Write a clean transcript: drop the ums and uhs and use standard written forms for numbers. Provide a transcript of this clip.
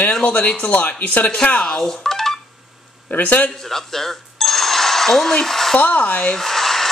Animal that eats a lot. You said a cow. Whatever you said? Is it up there? Only 5?